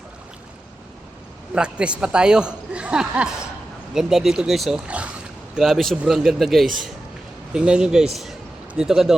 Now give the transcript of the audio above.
Practice pa tayo. Ganda dito, guys, oh. Grabe, sobrang ganda, guys. Tingnan nyo, guys. Dito ka daw.